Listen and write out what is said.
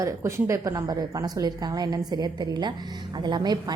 Question paper number பண்ண சொல்லியிருக்காங்களா என்னென்னு சரியாக தெரியல. அதெல்லாமே.